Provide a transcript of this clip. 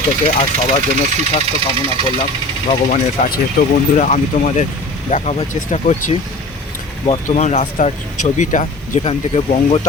থেকে আর সবার জন্য সুস্বাস্থ্য কামনা করলাম ভগবানের কাছে। তো বন্ধুরা, আমি তোমাদের দেখাবার চেষ্টা করছি বর্তমান রাস্তার ছবিটা, যেখান থেকে বঙ্গতাল।